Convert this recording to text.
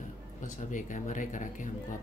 बस अब एक MRI करा के हमको।